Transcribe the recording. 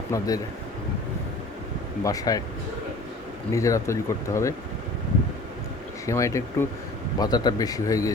আপনাদের বাসায় নিজেরা তৈরি করতে হবে। সেমাইটা একটু ভাজাটা বেশি হয়ে গিয়েছে।